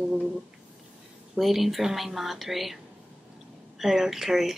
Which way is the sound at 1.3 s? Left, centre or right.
Centre.